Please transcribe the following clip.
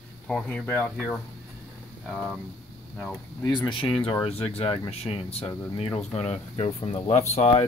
Talking about here. Now these machines are a zigzag machine, so the needle's going to go from the left side.